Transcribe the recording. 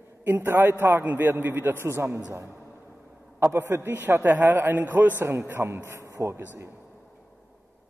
In 3 Tagen werden wir wieder zusammen sein. Aber für dich hat der Herr einen größeren Kampf vorgesehen.